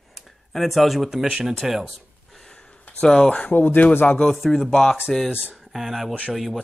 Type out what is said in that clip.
And it tells you what the mission entails. So what we'll do is I'll go through the boxes and I will show you what